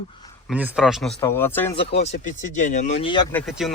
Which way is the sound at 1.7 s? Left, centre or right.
Left.